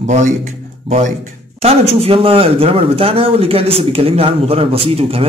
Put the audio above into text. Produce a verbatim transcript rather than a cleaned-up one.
bike، bike. تعال نشوف يلا ال grammar بتاعنا واللي كان لسه بيكلمني عن المضارع البسيط وكمان.